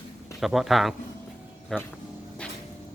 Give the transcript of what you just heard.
เฉพาะทาง ครับ